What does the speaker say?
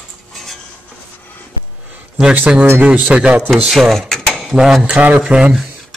The next thing we're going to do is take out this long cotter pin.